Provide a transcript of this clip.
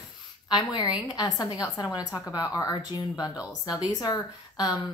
I'm wearing something else that I want to talk about are our June bundles. Now these are